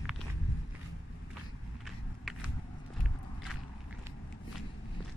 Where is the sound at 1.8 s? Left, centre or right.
Centre.